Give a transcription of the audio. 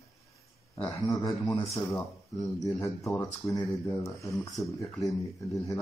إحنا بهذه المناسبة ديال هذه الدورة التكوينيه اللي دار المكتب الإقليمي للهلال.